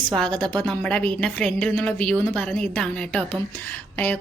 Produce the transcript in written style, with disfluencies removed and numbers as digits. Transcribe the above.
സ്വാഗതം. അപ്പോൾ നമ്മുടെ വീടിന്റെ ഫ്രണ്ടിൽ നിന്നുള്ള വ്യൂ എന്ന് പറയുന്നത് ഇതാണ് കേട്ടോ. അപ്പം.